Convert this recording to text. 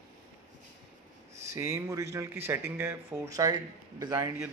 Same original की setting है, four side design ये।